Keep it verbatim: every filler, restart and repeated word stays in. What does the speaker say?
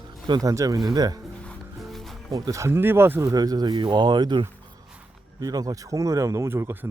그런 단점이 있는데, 어, 또 잔디밭으로 되어 있어서 이게 와, 애들 이랑 같이 공놀이 하면 너무 좋을 것 같은데.